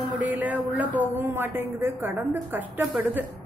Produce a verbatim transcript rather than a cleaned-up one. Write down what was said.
முடியல, உள்ளே போகவும் மாட்டேங்குது, கடந்து கஷ்டப்படுது.